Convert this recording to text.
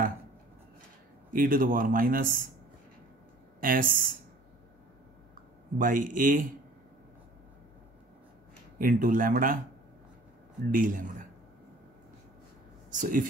E to the power minus s by a into lambda d lambda. So if